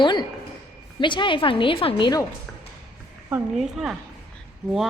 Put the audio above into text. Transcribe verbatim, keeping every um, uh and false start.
น ไม่ใช่ฝั่งนี้ฝั่งนี้ลูก ฝั่งนี้ค่ะ ว้า